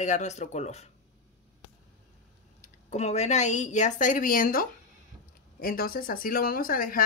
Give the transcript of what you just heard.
Agregar nuestro color. Como ven ahí ya está hirviendo. Entonces así lo vamos a dejar.